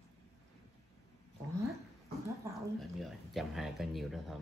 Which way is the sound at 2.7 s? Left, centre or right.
Centre.